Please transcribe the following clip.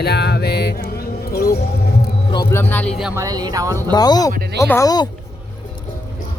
પહેલાં હવે થોડુંક પ્રોબ્લેમના લીધે અમારે લેટ આવવાનું થયું, એટલા માટે ભાઉ ઓ નહીં. ભાઉ.